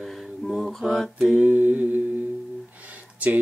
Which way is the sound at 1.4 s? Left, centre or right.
Right.